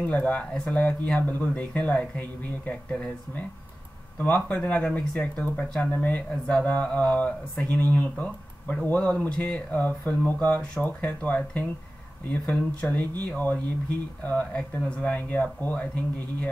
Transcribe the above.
लगा, ऐसा लगा कि हाँ बिल्कुल देखने लायक है, ये भी एक एक्टर है इसमें। तो माफ़ कर देना अगर मैं किसी एक्टर को पहचानने में ज़्यादा सही नहीं हूँ तो, बट ओवरऑल मुझे फ़िल्मों का शौक़ है, तो I think ये फ़िल्म चलेगी और ये भी एक्टर नज़र आएंगे आपको। I think यही है।